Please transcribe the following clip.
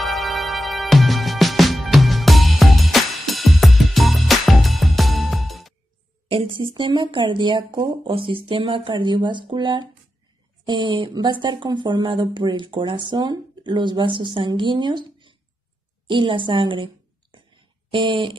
El sistema cardíaco o sistema cardiovascular va a estar conformado por el corazón, los vasos sanguíneos y la sangre.